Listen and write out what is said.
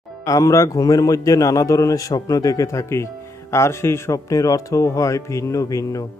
আমরা ঘুমের মধ্যে নানা ধরনের স্বপ্ন দেখে থাকি, আর সেই স্বপ্নের অর্থও হয় ভিন্ন ভিন্ন।